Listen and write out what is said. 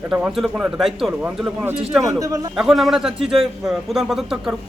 এটা অঞ্চলের কোনো একটা দায়িত্ব হলো, অঞ্চলের কোনো সিস্টেম হলো। এখন আমরা চাচ্ছি যে প্রধান পদত্যাগ করুক।